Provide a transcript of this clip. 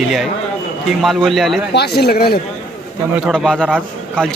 दिली आहे की माल वल्ले आले. पाच शिल्लक राहिले. त्यामुळे थोडा बाजार आज कालच्या.